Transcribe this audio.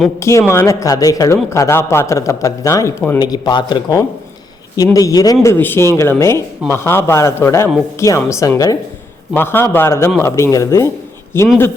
முக்கியமான கதைகளும் கதாபாத்திரத்தை பற்றி தான் இப்போ இன்றைக்கி பார்த்துருக்கோம். இந்த இரண்டு விஷயங்களுமே மகாபாரதத்தோட முக்கிய அம்சங்கள். மகாபாரதம் அப்படிங்கிறது இந்து.